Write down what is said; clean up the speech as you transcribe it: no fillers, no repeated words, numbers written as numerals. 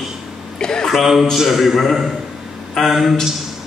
Crowds everywhere, and